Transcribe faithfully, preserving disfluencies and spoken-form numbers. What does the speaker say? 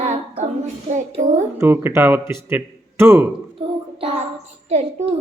Two కిటావత్తిస్తే two. Two.